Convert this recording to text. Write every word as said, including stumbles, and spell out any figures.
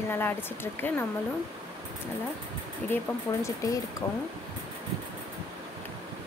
நல்லா அடிச்சிட்ருக்கு. நம்மளும் நல்லா இடியப்பம் புழிஞ்சிட்டே இருக்கோம்.